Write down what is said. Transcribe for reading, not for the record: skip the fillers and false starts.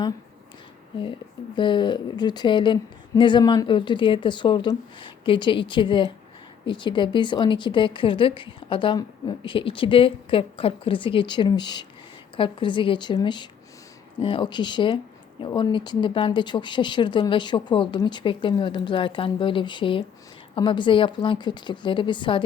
Ve ritüelin ne zaman öldü diye de sordum. Gece 2'de. 2'de, biz 12'de kırdık. Adam 2'de kalp krizi geçirmiş. Kalp krizi geçirmiş o kişi. Onun için de ben de çok şaşırdım ve şok oldum. Hiç beklemiyordum zaten böyle bir şeyi. Ama bize yapılan kötülükleri biz sadece